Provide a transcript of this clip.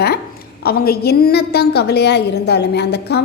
அவங்க என்னத்தான் கவலையாக இருந்தாலுமே அந்த